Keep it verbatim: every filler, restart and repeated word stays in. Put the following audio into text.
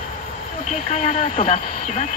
警戒アラートが千葉県。